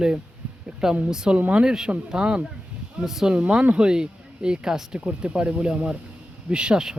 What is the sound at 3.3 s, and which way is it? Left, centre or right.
Speech, right.